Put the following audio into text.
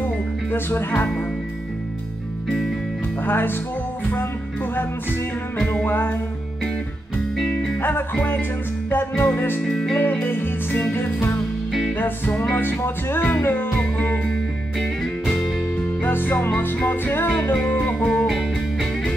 This would happen. A high school friend who hadn't seen him in a while. An acquaintance that noticed lately he seemed different. There's so much more to know. There's so much more to know.